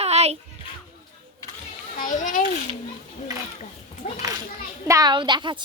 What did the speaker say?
দাঁড়াও দেখাচ্ছি।